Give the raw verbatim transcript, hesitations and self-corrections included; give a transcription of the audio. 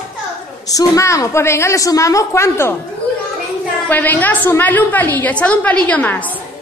Sumamos. Pues venga, le sumamos ¿cuánto? Pues venga, sumarle un palillo. Echad un palillo más.